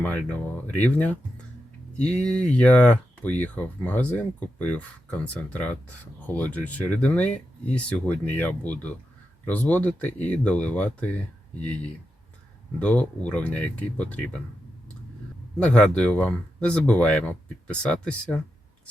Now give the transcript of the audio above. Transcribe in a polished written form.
Мінімального рівня. І я поїхав в магазин, купив концентрат охолоджуючої рідини, і сьогодні я буду розводити і доливати її до уровня, який потрібен. Нагадую вам, не забуваємо підписатися.